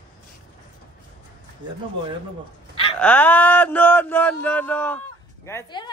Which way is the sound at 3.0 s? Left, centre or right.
Centre.